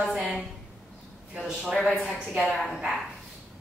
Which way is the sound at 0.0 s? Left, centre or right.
Centre.